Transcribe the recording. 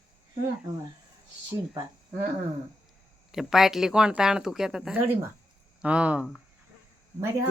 હું. શીંપા. હં. તે પાટલી કોણ તાણ તું કહેતા હતા? જડીમાં. હા. મારી.